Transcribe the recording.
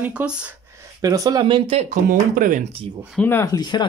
Pero solamente como un preventivo, una ligera.